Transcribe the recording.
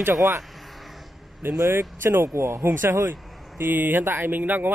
Chào các bạn đến với channel của Hùng Xe Hơi. Thì hiện tại mình đang có